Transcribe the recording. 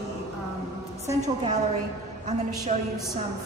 Central Gallery, I'm going to show you some